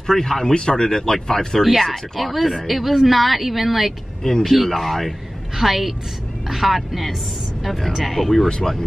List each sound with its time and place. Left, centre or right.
0.0 s speech: centre
1.6 s a woman's voice: centre